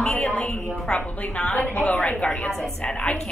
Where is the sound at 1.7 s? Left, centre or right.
Left.